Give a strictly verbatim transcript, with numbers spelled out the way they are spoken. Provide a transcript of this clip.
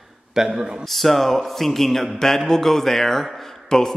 Bedroom. So thinking a bed will go there, both.